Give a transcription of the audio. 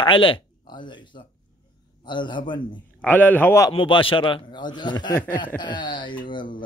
على على صح، على الهبني، على الهواء مباشرة. اي والله.